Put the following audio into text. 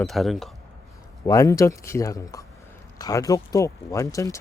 다른 거. 완전 키 작은 거. 가격도 완전.